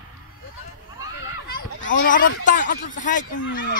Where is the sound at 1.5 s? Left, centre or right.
Left.